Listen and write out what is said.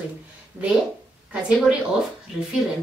The category of reference.